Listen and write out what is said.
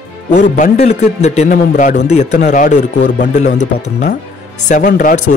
ஒரு பண்டிலுக்கு இந்த 10 mm rod வந்து எத்தனை ராடு இருக்கும் ஒரு பண்டிலில் வந்து பார்த்தோம்னா 7 ராட்ஸ்.